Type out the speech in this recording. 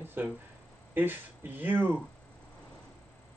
So if u